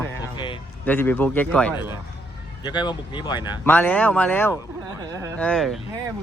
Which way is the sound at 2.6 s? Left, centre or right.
Centre.